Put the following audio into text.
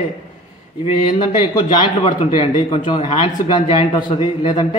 ఇవి ఏంటంటే ఎక్కువ జాయింట్లు పడుతుంటాయండి. కొంచెం హ్యాండ్స్ కానీ జాయింట్ వస్తుంది, లేదంటే.